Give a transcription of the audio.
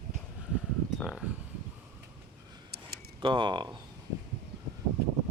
ก็